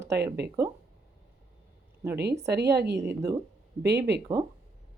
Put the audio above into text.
ಇರಬೇಕು. ನೋಡಿ, ಸರಿಯಾಗಿ ಇದು ಬೇಯಬೇಕು.